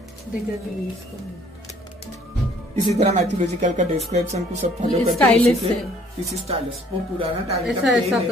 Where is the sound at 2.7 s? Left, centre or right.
Right.